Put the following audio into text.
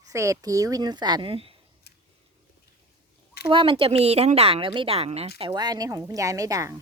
เศรษฐีวินสัน เพราะว่ามันจะมีทั้งด่างและไม่ด่างนะ แต่ว่าอันนี้ของคุณยายไม่ด่าง